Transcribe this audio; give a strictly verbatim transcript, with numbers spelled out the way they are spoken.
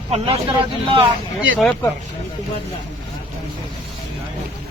पन्नास करा जिल्हा.